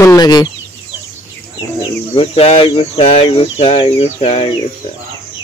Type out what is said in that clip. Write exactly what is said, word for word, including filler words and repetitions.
লাগে? গুছাই গুছাই গুছাই গুছাই গুছাই।